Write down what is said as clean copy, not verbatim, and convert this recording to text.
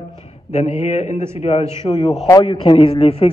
Then here in this video I will show you how you can easily fix.